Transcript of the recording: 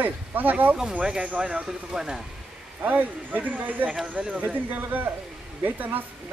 কথা কও। কম হয়ে কে কয় না, অত কিছু কয় না। এই সেদিন গাইলে সেদিন গেলে বেতা নাচ।